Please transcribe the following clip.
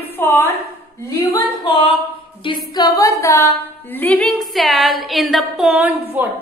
For Leeuwenhoek discover the living cell in the pond water.